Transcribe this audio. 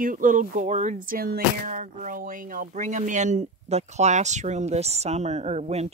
Cute little gourds in there are growing. I'll bring them in the classroom this summer or winter.